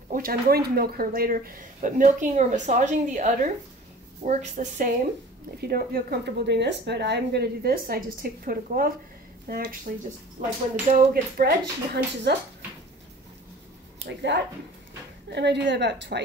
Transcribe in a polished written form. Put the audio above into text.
Which I'm going to milk her later, but milking or massaging the udder works the same if you don't feel comfortable doing this, but I'm going to do this. I just put a glove, and I actually just, like when the doe gets bred, she hunches up like that, and I do that about twice.